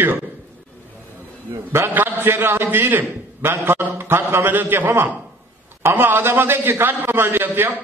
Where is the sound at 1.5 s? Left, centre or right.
Right.